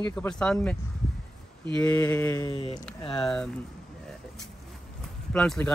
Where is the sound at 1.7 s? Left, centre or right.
Centre.